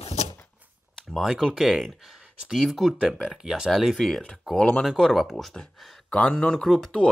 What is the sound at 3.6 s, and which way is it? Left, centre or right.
Speech, centre.